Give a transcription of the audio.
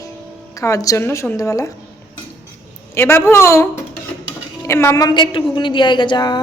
খাওয়ার জন্য সন্ধেবেলা। এ বাবু, এ মাম্মামকে একটু ঘুগনি দিয়ে যা।